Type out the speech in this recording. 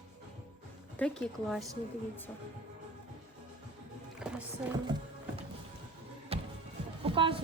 Такі класні, дивіться. Красиві. Показую.